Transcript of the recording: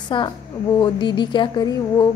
वो दीदी क्या करी, वो।